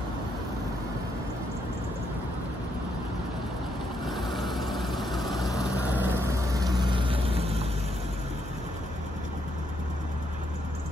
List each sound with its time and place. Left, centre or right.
4.0 s vehicle: centre